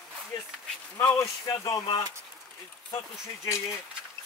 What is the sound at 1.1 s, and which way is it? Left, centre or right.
Speech, left.